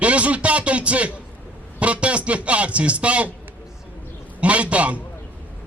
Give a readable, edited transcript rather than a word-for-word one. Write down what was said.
І результатом цих протестних акцій став Майдан.